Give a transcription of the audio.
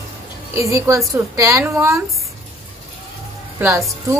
Is equals to 10 ones plus 2.